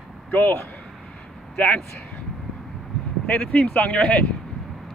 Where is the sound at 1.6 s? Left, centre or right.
Left.